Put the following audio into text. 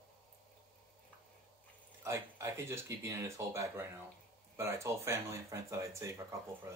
I could just keep eating this whole bag right now, but I told family and friends that I'd save a couple for them.